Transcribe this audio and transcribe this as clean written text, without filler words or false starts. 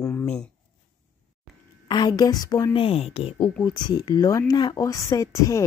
Ake siboneke ukuthi lona osethe.